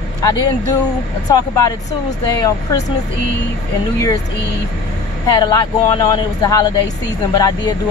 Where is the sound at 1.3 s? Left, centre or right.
Centre.